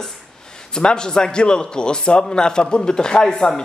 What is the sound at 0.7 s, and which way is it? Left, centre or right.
Speech, left.